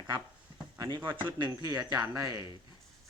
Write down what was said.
ครับ อันนี้ก็ชุดหนึ่งที่อาจารย์ได้